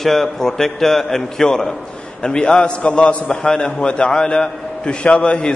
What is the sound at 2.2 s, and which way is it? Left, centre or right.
A man's voice, left.